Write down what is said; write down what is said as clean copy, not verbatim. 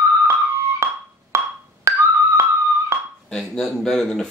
Ain't nothing better than a